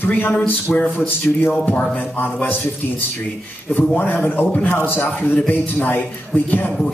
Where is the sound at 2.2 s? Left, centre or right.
Left.